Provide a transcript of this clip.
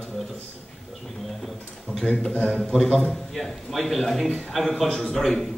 That's really my angle. Okay, Paddy Coffey? Yeah, Michael, I think agriculture is very